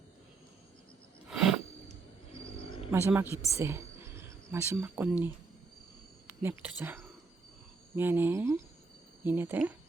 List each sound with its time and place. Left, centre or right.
1.3 s a sound: centre
2.3 s roaring cats: left
2.9 s speech: centre
3.6 s whispering: centre
4.5 s speech: centre